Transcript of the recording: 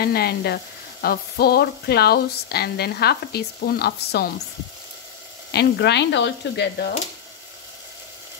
And 4 cloves and then half a teaspoon of saunf, and grind all together.